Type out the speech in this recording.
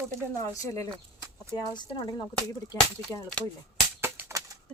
കൂട്ടിന്റെ ഒന്നും ആവശ്യമില്ലല്ലോ. അത്യാവശ്യത്തിനുണ്ടെങ്കിൽ നമുക്ക് തീ പിടിക്കാൻ എളുപ്പമില്ലേ.